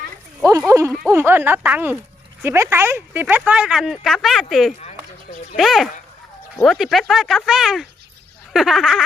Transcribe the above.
อุ้มอุ้มอุ้มเอิ้นเอาตังค์สิไปไสสิไปซอยอันกาแฟติ ติ โอ้สิไปซอยกาแฟ